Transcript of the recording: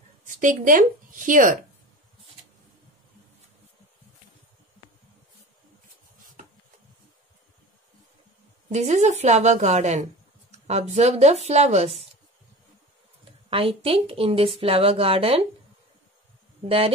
Stick them here. This is a flower garden. Observe the flowers. I think in this flower garden there